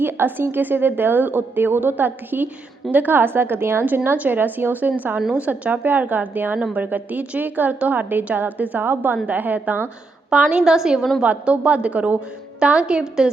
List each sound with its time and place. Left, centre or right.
0.0 s a woman's voice: right
10.2 s a woman's voice: centre
11.2 s a woman's voice: centre